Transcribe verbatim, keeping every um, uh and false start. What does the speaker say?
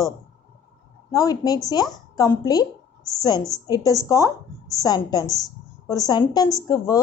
Now it makes a complete sense. It is called sentence. ஒரு சென்டென்ஸ்க்கு.